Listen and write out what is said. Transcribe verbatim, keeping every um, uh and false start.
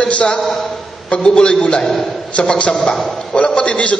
Sa pagbubulay-bulay, sa pagsamba. Walang matindi sa